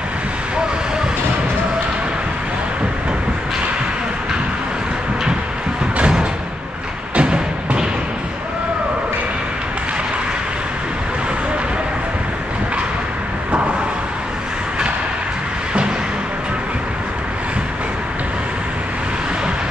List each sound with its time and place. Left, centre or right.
5.9 s music: right